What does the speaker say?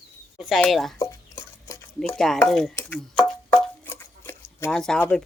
ใส่ล่ะ เด้อจ้าเด้อ หลานสาวเป็น